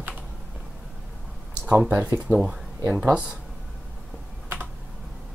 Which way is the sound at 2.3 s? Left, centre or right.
Left.